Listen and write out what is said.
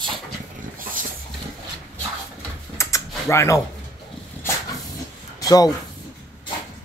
Rhino. So,